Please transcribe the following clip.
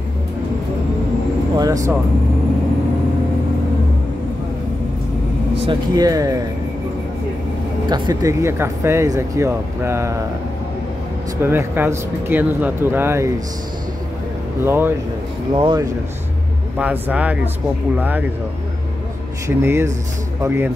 Olha só. Isso aqui é cafeteria, cafés aqui, ó, para supermercados pequenos naturais, lojas, bazares populares, ó, chineses, orientais.